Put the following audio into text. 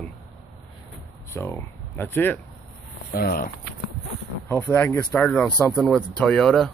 So that's it. Hopefully I can get started on something with the Toyota.